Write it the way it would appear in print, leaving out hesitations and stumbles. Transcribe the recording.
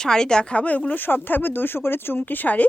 শাড়ি দেখাবো, এগুলো সব থাকবে 200 করে চুমকি শাড়ি।